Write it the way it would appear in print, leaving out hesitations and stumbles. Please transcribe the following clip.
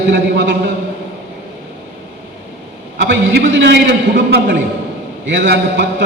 ത്തിലധികം അതുണ്ട്. അപ്പൊ 20,000 കുടുംബങ്ങളിൽ ഏതാണ്ട് 10